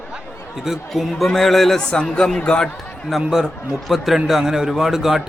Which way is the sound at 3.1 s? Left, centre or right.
Centre.